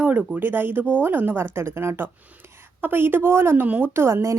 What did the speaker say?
കൂടി ഇതാ ഇതുപോലെ ഒന്ന് വറുത്തെടുക്കണം കേട്ടോ. അപ്പോൾ ഇതുപോലൊന്ന് മൂത്ത് വന്നതിന്